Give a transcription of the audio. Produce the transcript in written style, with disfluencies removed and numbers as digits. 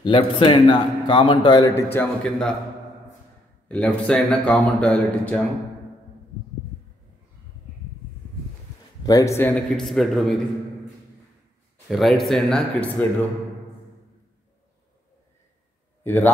Left సైడ్న common toilet ఇచ్చాము. కింద లెఫ్ట్ సైడ్న కామన్ టాయిలెట్ ఇచ్చాము. Right side kids bedroom ఇది. రైట్ సైడ్న కిడ్స్ బెడ్రూమ్ ఇది.